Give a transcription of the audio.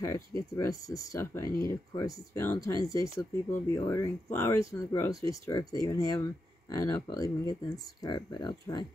To get the rest of the stuff I need. Of course, it's Valentine's Day, so people will be ordering flowers from the grocery store if they even have them. I don't know if I'll even get the Instacart, but I'll try.